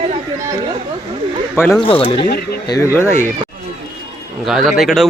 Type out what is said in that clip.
पहिल्यांदाच बघालो रे, हे वेगळंच आहे. गाज आता इकडं.